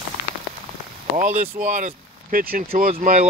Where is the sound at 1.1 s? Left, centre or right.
Right.